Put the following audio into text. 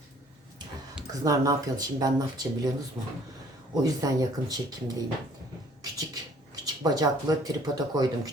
Kızlar ne yapıyor? Şimdi ben ne yapacağım biliyor musunuz mu? O yüzden yakın çekimdeyim. Küçük küçük bacaklı tripoda koydum.